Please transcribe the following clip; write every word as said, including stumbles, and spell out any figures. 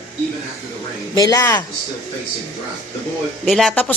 Even after the rain, Bella. Was still facing drought. The boy Bella, tapos.